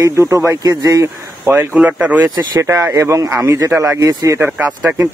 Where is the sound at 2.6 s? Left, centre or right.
Right.